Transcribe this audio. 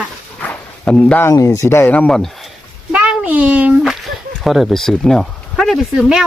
อันด่างนี่สิได้นำบ่ ด่างนี่ พอได้ไปสืบแนว พอได้ไปสืบแนว